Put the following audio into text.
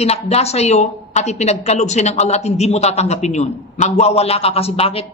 Itinakda sa iyo at ipinagkaloob sa'yo ng Allah at hindi mo tatanggapin yun. Magwawala ka kasi bakit?